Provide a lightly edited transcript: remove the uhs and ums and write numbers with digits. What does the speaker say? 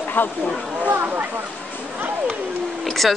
Helpful. Ik zou